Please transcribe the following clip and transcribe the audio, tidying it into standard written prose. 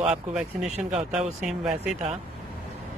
आपको वैक्सीनेशन का होता है वो सेम वैसे ही था।